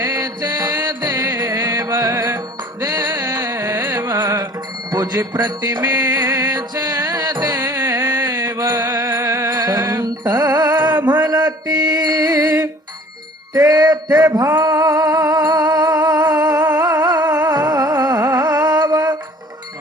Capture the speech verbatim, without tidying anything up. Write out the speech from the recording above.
देव देव पूजी प्रतिमेचे देव. संत म्हणती तेथे भाव.